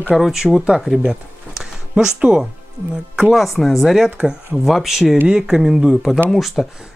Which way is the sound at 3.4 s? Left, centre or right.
Centre.